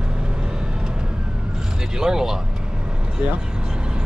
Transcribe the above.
Did you learn a lot? Yeah.